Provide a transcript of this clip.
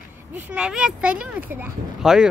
Düşmemi göstereyim mi size? Hayır.